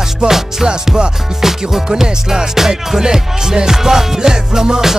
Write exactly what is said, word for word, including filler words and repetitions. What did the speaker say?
Lâche pas, se lâche pas, il faut qu'ils reconnaissent la Spec Connect, n'est-ce pas? Lève la main, ça.